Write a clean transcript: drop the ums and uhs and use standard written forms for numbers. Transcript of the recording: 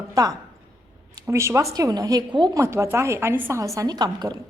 विश्वास ठेवणं हे खूप महत्त्वाचं आहे आणि साहसाने काम करणं.